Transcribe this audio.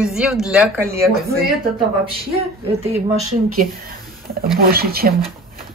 Эксклюзив для коллекции. Ой, ну это-то вообще, этой машинки больше, чем.